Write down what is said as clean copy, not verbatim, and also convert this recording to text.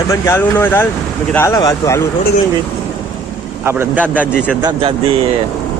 બંધ ચાલવું ન હોય તો હાલ. મેં કીધું હાલ, હાલ તો હાલવું થોડું ગઈ. આપણે દાદાજી છે, દાદાજી.